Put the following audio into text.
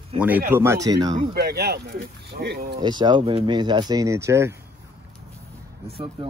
When they put my tent on. Back out, man. It's sure been a minute since I seen that traffic. It's up there.